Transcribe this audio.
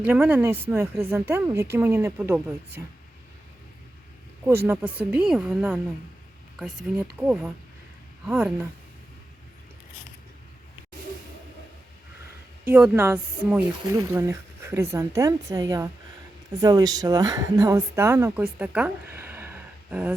Для мене не існує хризантем, які мені не подобаються. Кожна по собі, вона, ну, якась виняткова, гарна. І одна з моїх улюблених хризантем, це я залишила наостанок ось така.